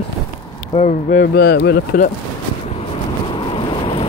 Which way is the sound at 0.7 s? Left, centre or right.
Left.